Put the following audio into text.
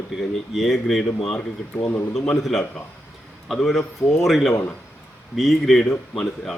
കഴിഞ്ഞ് A grade mark കിട്ടുമെന്നുള്ളത് മനസ്സിലാക്കുക. അതുപോലെ 411 ബി ഗ്രേഡ് മനസ്സിലാക്കുക.